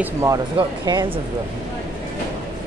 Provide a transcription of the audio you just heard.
Tomatoes, I've got cans of them.